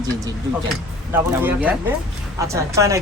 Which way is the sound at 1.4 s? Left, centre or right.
Centre.